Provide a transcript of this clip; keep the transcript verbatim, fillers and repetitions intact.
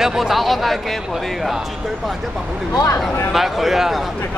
有冇打 online game 嗰啲㗎？絕對百分之一百保證。我啊。唔係佢啊。